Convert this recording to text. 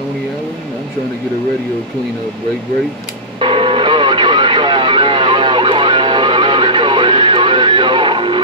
Coney Island. I'm trying to get a radio clean up. Break, break. Hello, 25 9 Mile Coney Island, undercover radio.